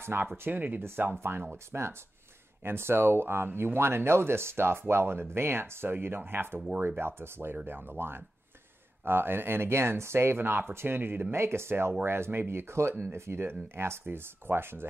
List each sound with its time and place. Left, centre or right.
0.0 s speech: right
0.5 s speech: right
1.7 s speech: right
11.0 s speech: right
11.3 s speech: right
12.9 s speech: right